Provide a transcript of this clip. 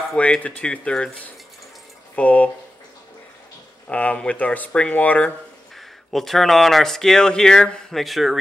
Halfway to 2/3 full with our spring water. We'll turn on our scale here, make sure it